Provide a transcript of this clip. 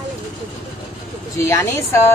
Jiani sir.